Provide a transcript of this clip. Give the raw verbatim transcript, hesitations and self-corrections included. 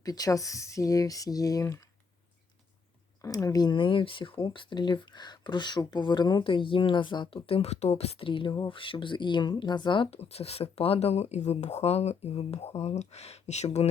Під час цієї всієї війни, всіх обстрілів, прошу повернути їм назад, тим, хто обстрілював, щоб їм назад оце все падало і вибухало, і вибухало, і щоб вони.